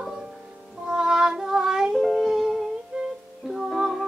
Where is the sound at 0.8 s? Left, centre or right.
Centre.